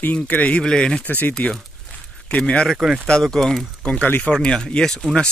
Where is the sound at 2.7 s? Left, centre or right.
Centre.